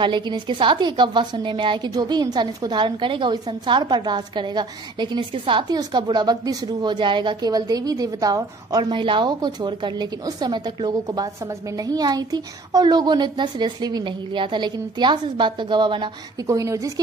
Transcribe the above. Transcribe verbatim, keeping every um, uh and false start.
लेकिन इसके साथ ही एक अफवाह सुनने में आया कि जो भी इंसान इसको धारण करेगा वो इस संसार पर राज करेगा, लेकिन इसके साथ ही उसका बुरा वक्त भी शुरू हो जाएगा, केवल देवी देवताओं और महिलाओं को छोड़कर। लेकिन उस समय तक लोगों को बात समझ में नहीं आई थी और लोगों ने इतना सीरियसली भी नहीं लिया था। लेकिन इतिहास इस बात का गवाह बना कि कोहिनूर जिसके।